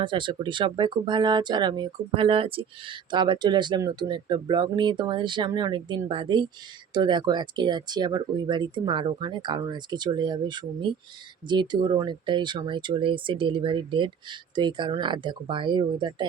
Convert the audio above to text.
আশা করি সবাই খুব ভালো আছে আর আমিও খুব ভালো আছি। তো আবার চলে আসলাম নতুন একটা ব্লগ নিয়ে তোমাদের সামনে অনেকদিন বাদেই। তো দেখো আজকে যাচ্ছি আবার ওই বাড়িতে মার ওখানে, কারণ আজকে চলে যাবে সুমি, যেহেতু ওর অনেকটাই সময় চলে এসেছে ডেলিভারি ডেট, তো এই কারণে। আর দেখো বাইরের ওয়েদারটা।